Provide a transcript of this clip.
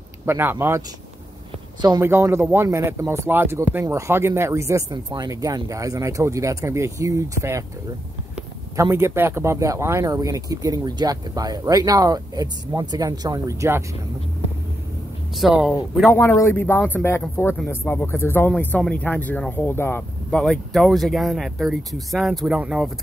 But not much. So when we go into the 1 minute, the most logical thing, we're hugging that resistance line again, guys. And I told you that's going to be a huge factor. Can we get back above that line, or are we going to keep getting rejected by it? Right now, it's once again showing rejection. So we don't want to really be bouncing back and forth in this level because there's only so many times you're going to hold up. But like Doge again at 32 cents, we don't know if it's